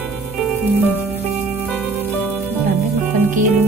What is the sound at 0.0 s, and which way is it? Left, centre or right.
Music, centre.